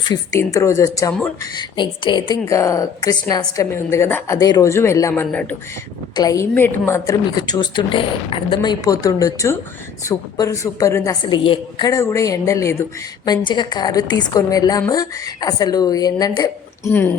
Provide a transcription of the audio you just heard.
15th రోజు వచ్చాము. Next day అయితే ఇంకా కృష్ణాష్టమి ఉంది కదా, అదే రోజు వెళ్ళామన్నట్టు. క్లైమేట్ మాత్రం మీకు చూస్తుంటే అర్థమైపోతుండొచ్చు, సూపర్ సూపర్ ఉంది. అసలు ఎక్కడ కూడా ఎండ లేదు. మంచిగా కారు తీసుకొని వెళ్ళాము. అసలు ఏంటంటే.